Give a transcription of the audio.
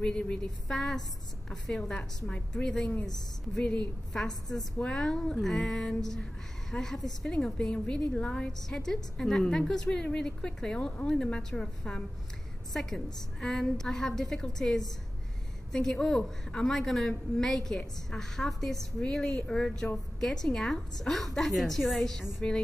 Really, really fast. I feel that my breathing is really fast as well. And I have this feeling of being really light-headed, and that goes really, really quickly, all in a matter of seconds. And I have difficulties thinking, oh, am I going to make it? I have this really urge of getting out of that situation, really.